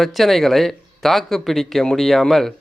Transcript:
பிரச்சனைகளை தாக்கு பிடிக்க முடியாமல்.